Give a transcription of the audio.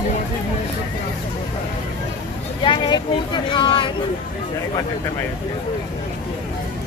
Ja, hij moet het aan. Ja, ik was het erbij.